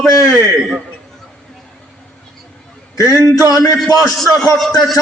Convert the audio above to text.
হবে। কিন্তু আমি প্রশ্ন করতে।